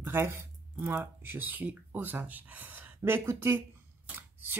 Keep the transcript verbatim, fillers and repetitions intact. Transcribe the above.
Bref, moi, je suis aux anges. Mais écoutez, sur